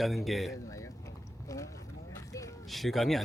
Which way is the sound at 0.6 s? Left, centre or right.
Left.